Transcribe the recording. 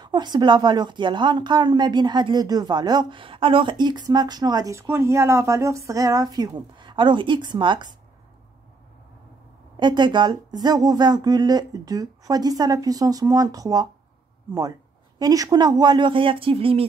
وحسب la valeur ديالها، نقارن ما بين هاد les deux valeurs. Alors x max شنو غادي تكون؟ هي la valeur الصغيرة فيهم. Alors x max est égal 0,2 fois 10 à la puissance moins 3 mol. يعني شكون هو le réactif limite؟